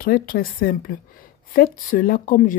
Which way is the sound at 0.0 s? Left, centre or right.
Left.